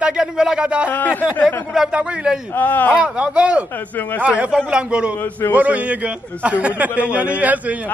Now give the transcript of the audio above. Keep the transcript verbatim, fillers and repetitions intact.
Tagẹ́ ní mẹ́lákàtà egungun rẹ̀ fi takó ilẹ̀ yìí. Ah, bàbá o. Ẹ ṣeun, ẹ ṣeun. Ẹ fọ́kúlà ń gbòòrò. Ẹ ṣeun, gbòòrò yín gan. Ẹ ṣeun, mo dúpẹ́ lọ́wọ́ rẹ. Èèyàn ní ẹsẹ̀ yẹn.